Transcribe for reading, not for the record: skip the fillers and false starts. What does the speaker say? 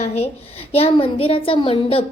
आहे. या मंदिराचा मंडप.